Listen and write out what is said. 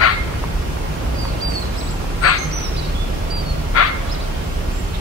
(no speech)